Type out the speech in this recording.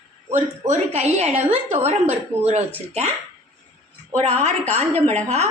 ஒரு கையளவு துவரம்பருப்பு ஊற வச்சுருக்கேன். ஒரு 6 காஞ்ச மிளகா,